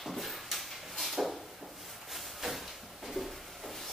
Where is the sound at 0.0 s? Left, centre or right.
Centre.